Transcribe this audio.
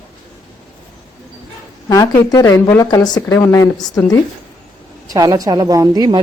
నాకైతే రెయిన్బోలో కలర్స్ ఇక్కడే ఉన్నాయనిపిస్తుంది. చాలా చాలా బాగుంది. మరి.